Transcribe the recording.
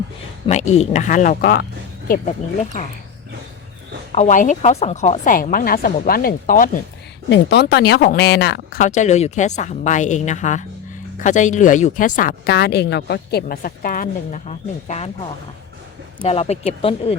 มาอีกนะคะ เราก็เก็บแบบนี้เลยค่ะ เอาไว้ให้เขาสังเคราะห์แสงบ้างนะ สมมติว่าหนึ่งต้นหนึ่งต้นตอนนี้ของแนนอะเขาจะเหลืออยู่แค่3ใบเองนะคะ เขาจะเหลืออยู่แค่3ก้านเองเราก็เก็บมาสักก้านหนึ่งนะคะ1ก้านพอค่ะ เดี๋ยวเราไปเก็บต้นอื่น